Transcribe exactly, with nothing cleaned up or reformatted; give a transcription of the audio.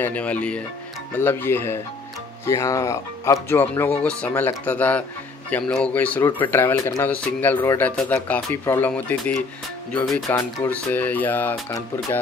आने वाली है। मतलब ये है कि हाँ, अब जो हम लोगों को समय लगता था कि हम लोगों को इस रूट पे ट्रैवल करना, तो सिंगल रोड रहता था, काफ़ी प्रॉब्लम होती थी। जो भी कानपुर से या कानपुर के।